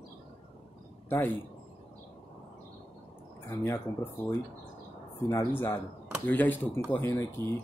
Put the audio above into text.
Tá aí. A minha compra foi finalizada. Eu já estou concorrendo aqui.